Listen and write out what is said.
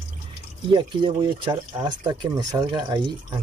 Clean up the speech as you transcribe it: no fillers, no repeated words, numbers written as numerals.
Y aquí le voy a echar hasta que me salga ahí.